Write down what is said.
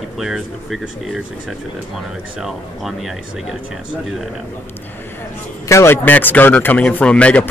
Players, but figure skaters, etc., that want to excel on the ice, they get a chance to do that now. A guy like Max Gardner coming in from a mega